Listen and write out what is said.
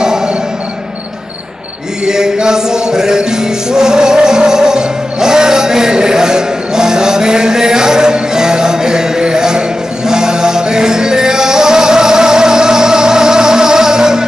Y en caso preciso, para pelear, para pelear, para pelear, para pelear.